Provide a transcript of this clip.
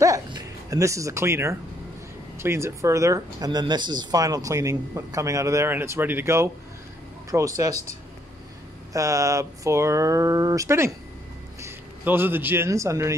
That. And this is a cleaner, cleans it further, and then this is final cleaning coming out of there, and it's ready to go, processed for spinning. Those are the gins underneath.